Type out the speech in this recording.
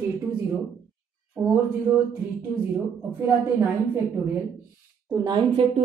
320, 40320 और फिर आते हैं 9 फैक्टोरियल। तो 9 फैक्टोरियल।